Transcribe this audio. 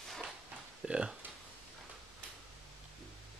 Yeah.